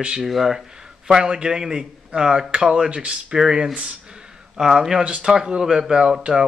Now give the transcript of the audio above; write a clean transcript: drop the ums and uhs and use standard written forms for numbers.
You are finally getting the college experience. Just talk a little bit about